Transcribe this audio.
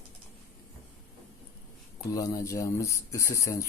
Kullanacağımız ısı sensörü.